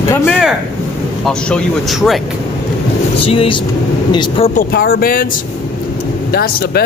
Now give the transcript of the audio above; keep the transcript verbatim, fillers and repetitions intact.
Come here! I'll show you a trick. See these, these purple power bands? That's the best.